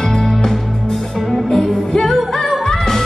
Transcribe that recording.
If you